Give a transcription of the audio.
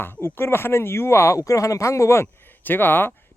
웃거름 하는 이유와 웃거름 하는 방법은 제가